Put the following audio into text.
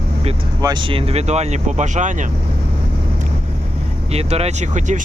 Під ваші індивідуальні побажання. І, до речі, хотів.